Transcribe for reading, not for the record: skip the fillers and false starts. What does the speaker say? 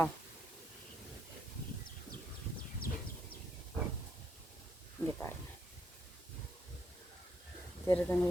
இங்கே பாருங்க, தெரியுதுங்களா?